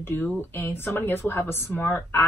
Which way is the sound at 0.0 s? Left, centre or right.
Left.